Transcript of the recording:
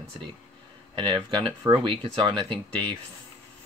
Density. And I've done it for a week. It's on, I think, day